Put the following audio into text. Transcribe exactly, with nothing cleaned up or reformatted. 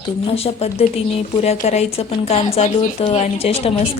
तुम्ही. अशा पद्धतीने पुऱ्या करायचं पण काम चालू होतं आणि चेष्टा मस्करी.